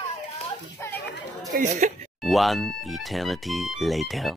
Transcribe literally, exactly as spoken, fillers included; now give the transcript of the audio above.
One eternity later.